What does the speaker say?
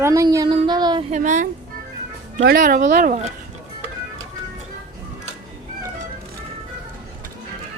Buranın yanında da hemen böyle arabalar var.